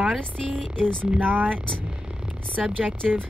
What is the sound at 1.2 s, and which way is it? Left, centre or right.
Speech, right.